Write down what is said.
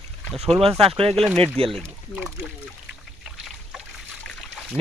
শোল মাছ চাষ করে গেলে নেট দিয়ে লাগবে। নেট দিয়ে।